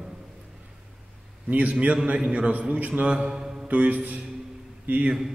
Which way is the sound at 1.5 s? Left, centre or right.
Right.